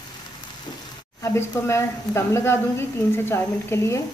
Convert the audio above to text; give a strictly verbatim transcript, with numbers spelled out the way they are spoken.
अब इसको मैं दम लगा दूंगी तीन से चार मिनट के लिए।